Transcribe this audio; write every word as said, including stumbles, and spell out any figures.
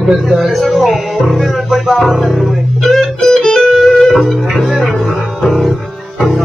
Libertad.